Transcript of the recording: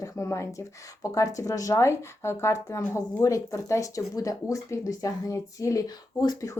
Моментів. По карті врожай карти нам говорять про те, що буде успіх, досягнення цілі, успіх.